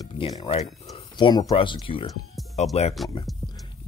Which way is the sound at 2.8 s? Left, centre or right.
Left.